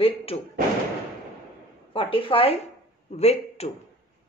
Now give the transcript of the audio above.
With 2. 45 with 2.